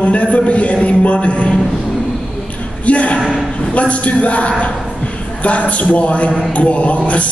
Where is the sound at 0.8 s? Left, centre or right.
Left.